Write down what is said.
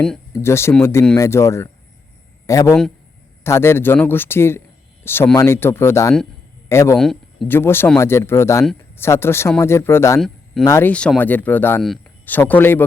Jasimuddin major এবং তাদের জনগোষ্ঠীর সম্মানিত প্রধান এবং যুব সমাজের প্রধান, ছাত্র সমাজের প্রধান, নারী সমাজের প্রধান সকলেই।